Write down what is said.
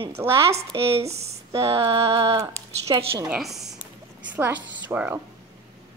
And last is the stretchiness slash swirl.